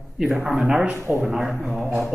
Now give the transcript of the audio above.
Either undernourished, overnourished, or